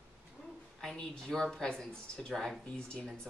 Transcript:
I need your presence to drive these demons